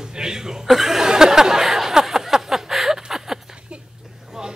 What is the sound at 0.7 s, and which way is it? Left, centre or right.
Speech, centre.